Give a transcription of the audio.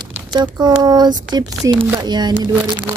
Choco Chip Simba ya, ini 2000.